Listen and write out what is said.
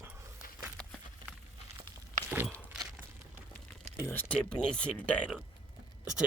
Ego stepney seal tyre.